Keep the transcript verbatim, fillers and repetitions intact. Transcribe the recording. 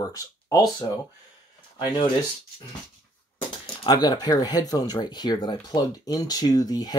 Works. Also, I noticed I've got a pair of headphones right here that I plugged into the